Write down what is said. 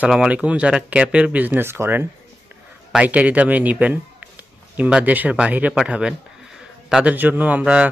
আসসালামু আলাইকুম। যারা ক্যাপের বিজনেস করেন, পাইকারি দামে নেবেন কিংবা দেশের বাইরে পাঠাবেন, তাদের জন্য আমরা